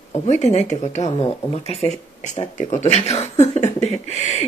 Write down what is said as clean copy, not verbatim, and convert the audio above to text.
覚えてないってことはもうお任せしたっていうことだと思うので。